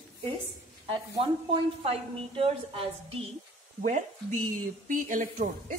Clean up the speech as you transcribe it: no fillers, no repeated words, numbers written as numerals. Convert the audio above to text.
is at 1.5 meters as D, where the P electrode is.